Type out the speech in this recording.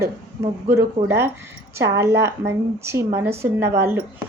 ముగ్గురు కూడా చాలా మంచి మనసున్న వాళ్ళు.